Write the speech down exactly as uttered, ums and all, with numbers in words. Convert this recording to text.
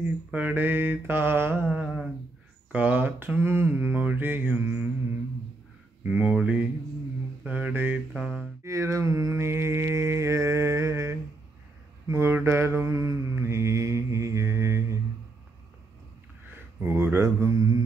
படைத்தான், காற்றும் மொழியும் மொழியும் படைத்தான். இரும் நீயே, உடலும் நீயே, உறவும்.